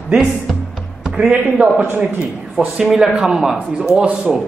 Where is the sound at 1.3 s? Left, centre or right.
Right.